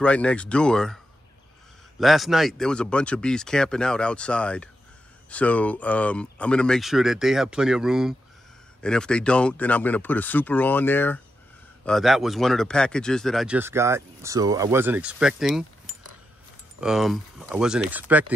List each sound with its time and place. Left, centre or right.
0.0 s speech: centre
16.8 s speech: centre